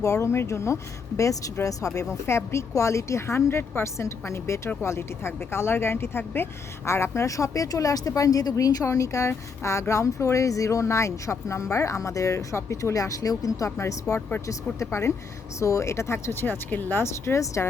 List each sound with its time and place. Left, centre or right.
0.0 s a woman's voice: left
13.7 s a woman's voice: left